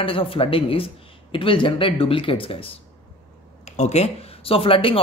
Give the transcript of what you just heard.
Of flooding is it will generate duplicates, guys. Okay, so flooding.